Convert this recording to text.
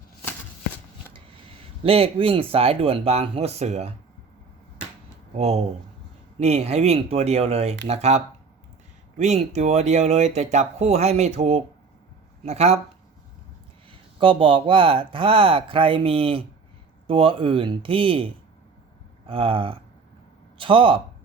เลขวิ่งสายด่วนบางหัวเสือ โอ้ นี่ให้วิ่งตัวเดียวเลยนะครับ วิ่งตัวเดียวเลยแต่จับคู่ให้ไม่ถูกนะครับ ก็บอกว่าถ้าใครมีตัวอื่นที่ชอบ